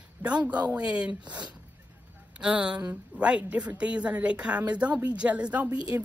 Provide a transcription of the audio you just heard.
Don't go and write different things under their comments. Don't be jealous. Don't be envious.